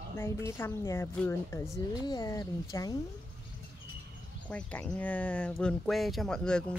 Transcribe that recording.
Đây đi thăm nhà vườn ở dưới Bình Chánh. Quay cảnh vườn quê cho mọi người cùng.